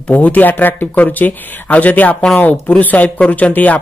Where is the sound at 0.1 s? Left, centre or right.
Left.